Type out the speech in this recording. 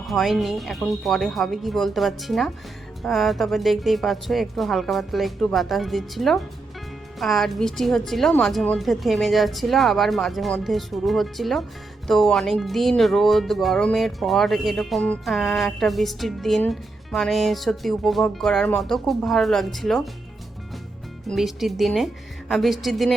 হয়নি, এখন পরে হবে কি বলতে পারছি না। তবে দেখতেই পাচ্ছ একটু হালকা পাতলা একটু বাতাস দিচ্ছিল আর বৃষ্টি হচ্ছিল, মাঝে মধ্যে থেমে যাচ্ছিল, আবার মাঝে মধ্যে শুরু হচ্ছিল। তো অনেক দিন রোদ গরমের পর এরকম একটা বৃষ্টির দিন মানে সত্যি উপভোগ করার মতো, খুব ভালো লাগছিল বৃষ্টির দিনে। আর বৃষ্টির দিনে।